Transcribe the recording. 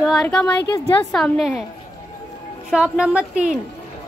द्वारका माई के जस्ट सामने है, शॉप नंबर 3।